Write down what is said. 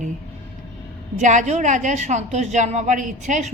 যাজক রাজার সন্তোষ জন্মাবার ইচ্ছায়।